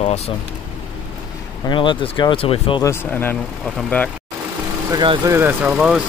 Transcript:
Awesome. I'm gonna let this go till we fill this and then I'll come back. So guys, look at this. Our lowest